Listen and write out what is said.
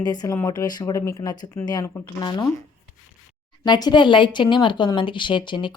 దేశంలో మోటివేషన్ కూడా మీకు నచ్చుతుంది అనుకుంటున్నాను. నచ్చితే లైక్ చేయండి, మరికొంతమందికి షేర్ చేయండి.